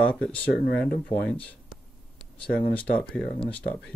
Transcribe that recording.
Stop at certain random points. Say I'm going to stop here, I'm going to stop here.